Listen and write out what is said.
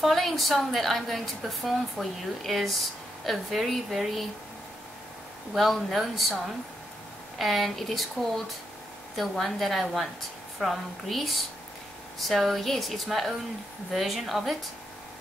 Following song that I'm going to perform for you is a very, very well-known song, and it is called The One That I Want from Greece. So yes, it's my own version of it.